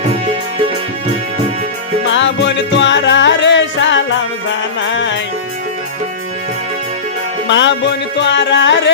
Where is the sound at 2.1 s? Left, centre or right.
Left.